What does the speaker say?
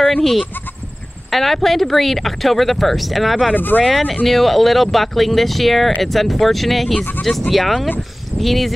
In heat. And I plan to breed October the 1st. And I bought a brand new little buckling this year. It's unfortunate he's just young. He needs to